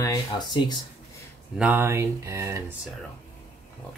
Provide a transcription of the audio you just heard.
6, 9, and 0.